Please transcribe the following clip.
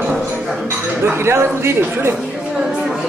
До 1000 години, чули?